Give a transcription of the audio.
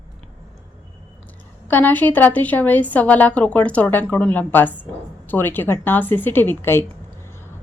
कनाशीत रात्रीच्या वेळी 1.25 लाख रोकड चोरट्यांकडून लंपास. चोरीची घटना सीसीटीव्हीत कैद.